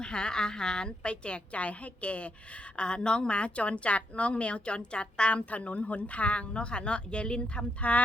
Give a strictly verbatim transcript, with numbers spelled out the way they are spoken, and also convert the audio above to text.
หาอาหารไปแจกจ่ายให้แก่อ่าน้องหมาจรจัด น้องแมวจรจัดตามถนนหนทางเนาะค่ะเนาะยายลินทำทา